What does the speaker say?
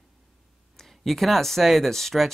You cannot say that stretch